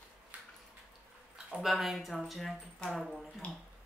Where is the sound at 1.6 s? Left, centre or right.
Centre.